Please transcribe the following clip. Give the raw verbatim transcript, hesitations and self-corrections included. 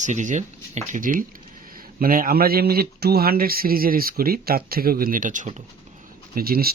সিরিজের একটি রিল। মানে আমরা যে এমনি যে টু হান্ড্রেড সিরিজের ইউজ করি, তার থেকেও কিন্তু এটা ছোট জিনিস।